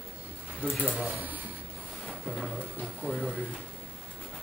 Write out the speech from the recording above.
Država u kojoj